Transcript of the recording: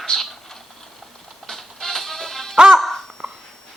아!